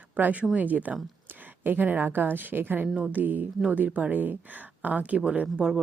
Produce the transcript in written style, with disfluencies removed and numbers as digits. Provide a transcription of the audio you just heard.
প্রায় সময় যেতাম। এখানের আকাশ, এখানের নদী, নদীর পাড়ে কি বলে বড় বড়।